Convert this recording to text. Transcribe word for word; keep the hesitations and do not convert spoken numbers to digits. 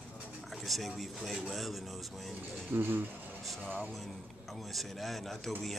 I can say we played well in those wins. And Mm-hmm. So I wouldn't, I wouldn't say that. And I thought we